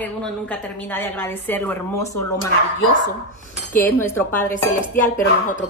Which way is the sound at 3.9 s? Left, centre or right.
Centre.